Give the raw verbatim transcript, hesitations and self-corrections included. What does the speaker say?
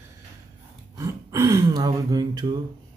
Now we're going to.